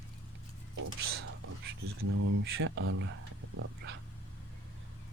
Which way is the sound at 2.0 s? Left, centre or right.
Right.